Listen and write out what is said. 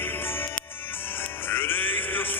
Würde ich das